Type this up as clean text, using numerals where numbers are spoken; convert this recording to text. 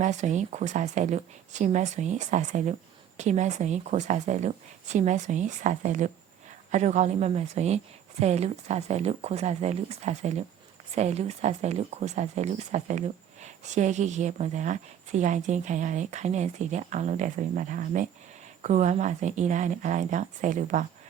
မတ်ဆိုရင်ခိုစာဆက်လို့ရှီမတ်ဆိုရင်စာဆက်လို့ခေမတ်ဆိုရင်ခိုစာဆက်လို့ရှီမတ်ဆိုရင်စာဆက်လို့အတူကောင်းလေးမှတ်မယ်ဆိုရင်ဆယ်လူစာဆက်လူခိုစာဆက်လူစာဆက်လူဆယ်လူစာဆက်လူခိုစာဆက်လူစာဆက်လူရှဲခိခေရဲ့ပုံစံကစီခိုင်းခြင်းခံရတယ်ခိုင်းတဲ့စီတဲ့အောင်လုပ်တယ်ဆိုပြီးမှတ်ထားရမယ်။ဂိုဝမ်းမှာဆိုရင်အီလိုင်းနဲ့အလိုင်းပြောင်းဆယ်လူပေါင်း။